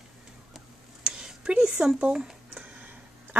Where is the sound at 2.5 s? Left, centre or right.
Right.